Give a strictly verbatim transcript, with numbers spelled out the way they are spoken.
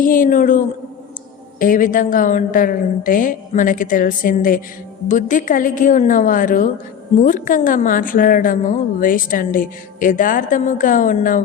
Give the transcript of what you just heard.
బుద్ధిహీనుడు ఏ విధంగా ఉంటాడంటే మనకి తెలిసిందే. బుద్ధి కలిగి ఉన్నవారు మూర్ఖంగా మాట్లాడడము వేస్ట్ అండి. యథార్థముగా ఉన్న.